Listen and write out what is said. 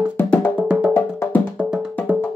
(no speech)